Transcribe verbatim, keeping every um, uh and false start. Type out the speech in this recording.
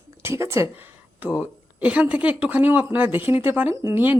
ঠিক আছে? তো এখান থেকে একটুখানিও আপনারা দেখে নিতে পারেন, নিয়ে।